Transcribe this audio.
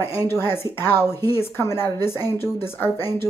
Angel how he is coming out of this angel, this earth angel.